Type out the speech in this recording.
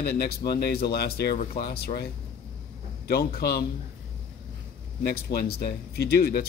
That next Monday is the last day of our class, right? Don't come next Wednesday. If you do, that's